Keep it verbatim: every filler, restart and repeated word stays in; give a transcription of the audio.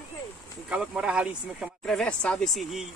Um cara que morava ali em cima, chamado, atravessava esse rio.